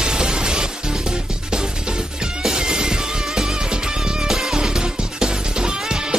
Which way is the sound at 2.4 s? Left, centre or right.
Centre.